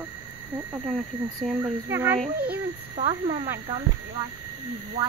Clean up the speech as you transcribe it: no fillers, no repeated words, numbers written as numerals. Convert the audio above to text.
I don't know if you can see him, but he's right. How do we even spot him on that gum tree? Like, he's white.